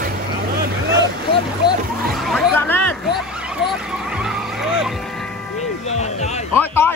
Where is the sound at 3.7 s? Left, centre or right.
Centre.